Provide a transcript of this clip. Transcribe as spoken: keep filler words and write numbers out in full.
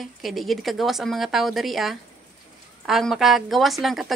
Kay di gid kagawas ang mga tao diri ah. Ang makagawas lang katong.